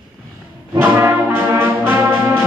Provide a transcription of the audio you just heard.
(no speech)